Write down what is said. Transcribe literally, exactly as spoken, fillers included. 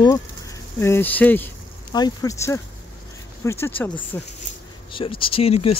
Bu e, şey, ay fırça, fırça çalısı. Şöyle çiçeğini göster.